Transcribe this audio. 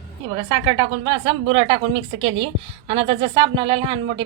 हे बघा, साखर टाकून पण असं बुरा टाकून मिक्स केली. आणि आता जसं आपल्याला लहान मोठे.